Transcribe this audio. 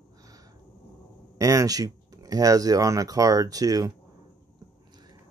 And she has it on a card too.